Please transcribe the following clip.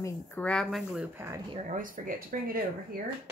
Let me grab my glue pad here. I always forget to bring it over here.